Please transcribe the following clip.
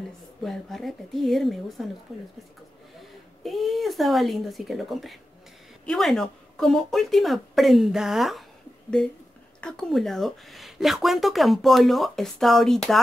Les vuelvo a repetir, me gustan los polos básicos. Y estaba lindo, así que lo compré. Y bueno, como última prenda de acumulado, les cuento que Ampolo está ahorita